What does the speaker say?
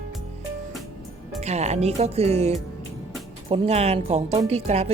ค่ะ อันนี้ก็คือ ผลงานของต้นที่กราฟ